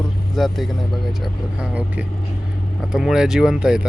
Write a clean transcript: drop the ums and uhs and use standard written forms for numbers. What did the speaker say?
जाते का नाही बघायचं आपल्याला. हां, ओके. आता मुळ्या जिवंत आहेत.